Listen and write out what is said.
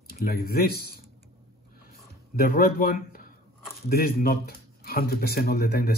Like this. The red one, this is not 100% all the time the